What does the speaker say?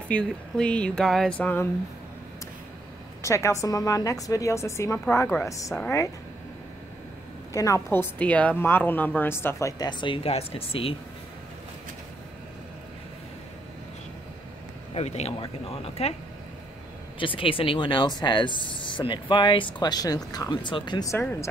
Hopefully you guys check out some of my next videos and see my progress, all right? Then I'll post the model number and stuff like that so you guys can see everything I'm working on, okay? Just in case anyone else has some advice, questions, comments, or concerns.